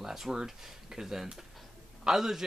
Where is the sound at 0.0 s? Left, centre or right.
Centre.